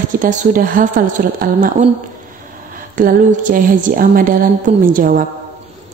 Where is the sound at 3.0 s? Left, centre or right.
Right.